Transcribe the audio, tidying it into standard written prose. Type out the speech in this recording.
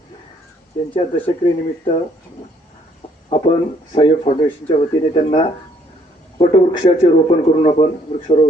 यांच्या दशक्रियेनिमित्त आपण सहयोग फाउंडेशनच्या वतीने त्यांना वटवृक्षाचे रोपण करून आपण वृक्षारोपण.